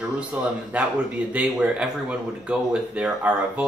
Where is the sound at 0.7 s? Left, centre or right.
Centre.